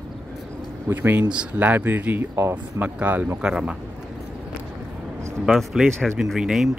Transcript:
which means Library of Makkah al-Mukarramah. The birthplace has been renamed.